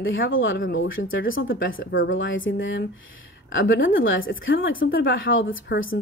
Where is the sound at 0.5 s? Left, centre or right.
Left.